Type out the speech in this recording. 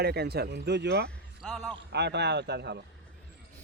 Cancel. ઊંધું જો. આ ટ્રાય આવે, ચાલ ચાલો.